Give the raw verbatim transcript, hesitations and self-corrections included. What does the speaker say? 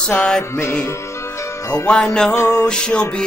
Beside me. Oh, I know she'll be.